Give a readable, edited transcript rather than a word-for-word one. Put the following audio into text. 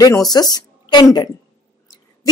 Tendinosus tendon.